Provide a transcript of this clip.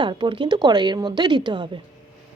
তারপর কিন্তু কড়াইয়ের মধ্যে দিতে হবে।